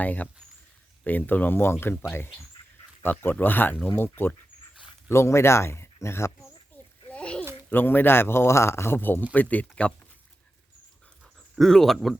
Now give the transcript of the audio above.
ครับ ปีนต้นมะม่วงขึ้นไป ปรากฏว่าหนูมงกุฎ ลงไม่ได้นะครับ ลงไม่ได้เพราะว่าเอาผมไปติดกับ ลวดบน